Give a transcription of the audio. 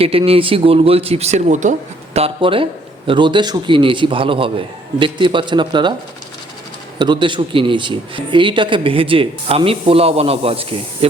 কেটে নিয়েছি গোল গোল চিপসের মতো, তারপরে রোদে শুকিয়ে নিয়েছি ভালোভাবে। দেখতেই পাচ্ছেন আপনারা, রোদে শুকিয়ে নিয়েছি। এইটাকে ভেজে আমি পোলাও বানাবো আজকে।